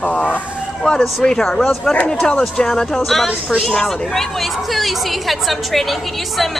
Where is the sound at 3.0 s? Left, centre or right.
Centre.